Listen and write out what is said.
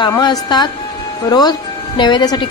कामं असतात. रोज नैवेद्यासाठी.